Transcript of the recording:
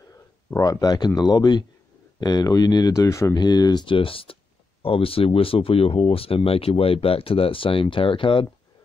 Right back in the lobby, and all you need to do from here is just obviously whistle for your horse and make your way back to that same tarot card.